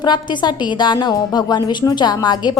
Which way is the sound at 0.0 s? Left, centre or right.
Left.